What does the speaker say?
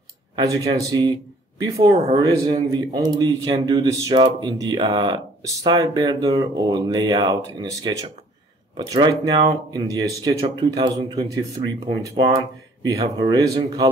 As you can see, before Horizon, we only can do this job in the StyleBuilder or layout in SketchUp. But right now, in the SketchUp 2023.1, we have Horizon.